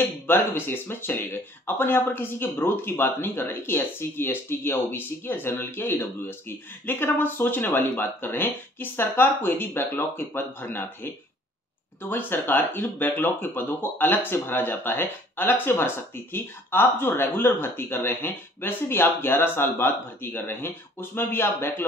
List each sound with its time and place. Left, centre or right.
0.0 s speech: left